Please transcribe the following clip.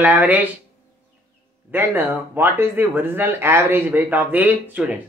Average. Then what is the original average weight of the students?